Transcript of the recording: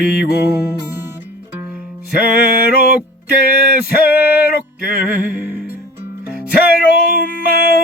새롭게 새롭게 새로운 마음.